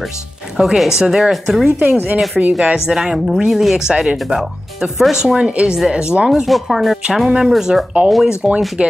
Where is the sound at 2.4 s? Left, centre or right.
Centre.